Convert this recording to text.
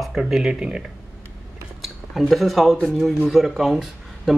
After deleting it. And this is how the new user accounts, the